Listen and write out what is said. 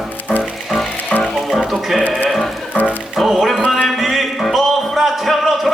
어머, 어떡해. 너 오랜만에 mi fratello.